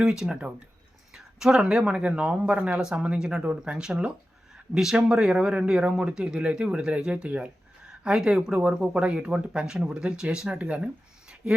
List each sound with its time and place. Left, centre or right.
0.0 s speech: centre